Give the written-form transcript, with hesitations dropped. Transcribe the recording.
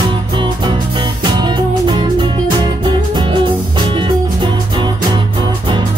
바다에 느껴봐.